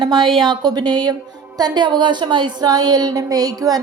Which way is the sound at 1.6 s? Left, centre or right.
Right.